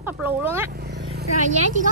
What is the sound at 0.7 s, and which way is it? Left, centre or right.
Vehicle, right.